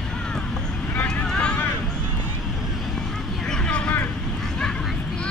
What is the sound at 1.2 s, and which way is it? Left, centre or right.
Vehicle, centre.